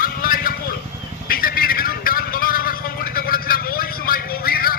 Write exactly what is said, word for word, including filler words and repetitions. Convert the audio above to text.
বাংলায় যখন বিজেপির বিরুদ্ধে আন্দোলন আমরা সংগঠিত করেছিলাম, ওই সময় গভীর।